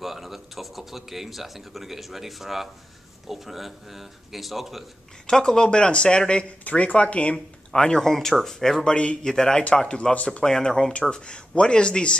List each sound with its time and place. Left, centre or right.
0.0 s speech: centre
5.2 s speech: centre
7.7 s speech: centre
10.4 s speech: centre